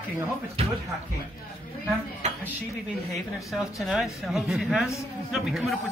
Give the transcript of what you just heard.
I hope it's good hacking. Has she been behaving herself tonight? I hope she has. Not be coming up with.